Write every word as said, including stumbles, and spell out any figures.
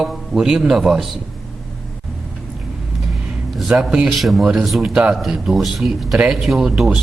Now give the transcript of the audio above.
У рівновазі. Запишемо результати дослід... третього досліду.